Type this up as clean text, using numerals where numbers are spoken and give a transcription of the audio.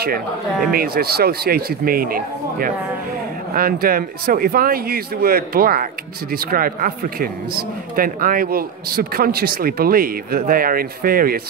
It means associated meaning. Yeah. And so if I use the word black to describe Africans, then I will subconsciously believe that they are inferior.